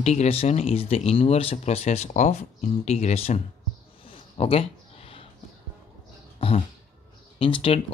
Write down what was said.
Integration is the inverse process of integration, okay? હા, instead.